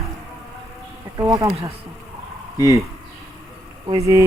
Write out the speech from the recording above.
একটা ওয়াকাম শাস্ত্র। কি? ওই যে।